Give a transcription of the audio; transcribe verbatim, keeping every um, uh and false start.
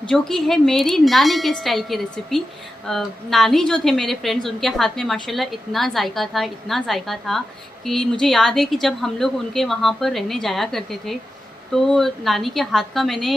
जो कि है मेरी नानी के स्टाइल की रेसिपी। नानी जो थे मेरे फ्रेंड्स, उनके हाथ में माशाल्लाह इतना जायका था, इतना जायका था कि मुझे याद है कि जब हम लोग उनके वहाँ पर रहने जाया करते थे तो नानी के हाथ का मैंने।